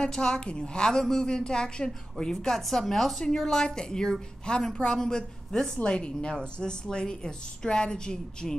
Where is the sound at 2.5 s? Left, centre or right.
Centre.